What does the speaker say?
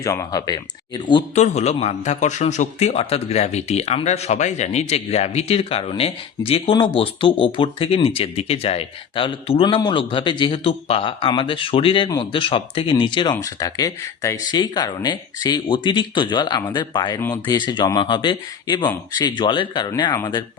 জমা হবে? এর উত্তর হলো মাধ্যাকর্ষণ শক্তি, অর্থাৎ গ্র্যাভিটি। আমরা সবাই জানি যে গ্র্যাভিটির কারণে যে কোনো বস্তু ওপর থেকে নিচের দিকে যায়। তাহলে তুলনামূলকভাবে যেহেতু পা আমাদের শরীরের মধ্যে সবথেকে নিচের অংশে থাকে, তাই সেই কারণে সেই অতিরিক্ত জল আমাদের পায়ের মধ্যে এসে জমা হবে এবং সেই জলের কারণে আমাদের